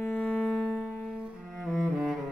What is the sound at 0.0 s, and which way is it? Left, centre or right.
Music, left.